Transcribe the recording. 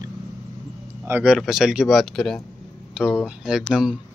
अगर फसल की बात करें तो एकदम।